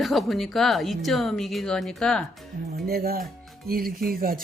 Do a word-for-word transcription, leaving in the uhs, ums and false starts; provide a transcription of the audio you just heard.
보니까 이 점 이 기가니까 어, 내가 일 기가.